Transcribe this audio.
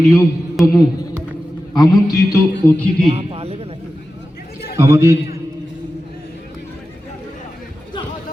মাননীয়তম আমন্ত্রিত অতিথি আমাদের।